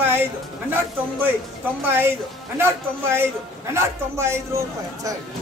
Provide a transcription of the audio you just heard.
5 190 95 195 195 రూపాయలు.